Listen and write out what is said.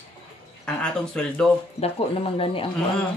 Ang atong sweldo. Dako naman gani ang kuan.